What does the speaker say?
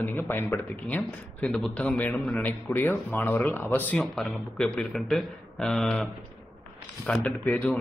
நீங்கள் பயன்படுத்திக்கிங்க. ஸோ இந்த புத்தகம் வேணும்னு நினைக்கக்கூடிய மாணவர்கள் அவசியம் பாருங்கள் புக்கு எப்படி இருக்குன்ட்டு. கண்டென்ட் பேஜும்.